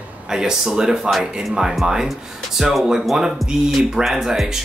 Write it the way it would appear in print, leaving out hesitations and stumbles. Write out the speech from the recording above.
I guess, solidify in my mind. So like one of the brands I